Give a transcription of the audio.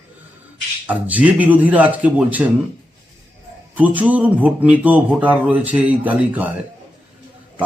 আর যে বিরোধীরা আজকে বলছেন প্রচুর মৃত ভোটার রয়েছে এই তালিকায়,